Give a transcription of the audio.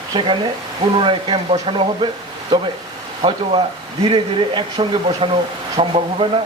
সেখানে পুনরায় ক্যাম্প বসানো হবে। তবে হয়তোবা ধীরে ধীরে একসঙ্গে বসানো সম্ভব হবে না।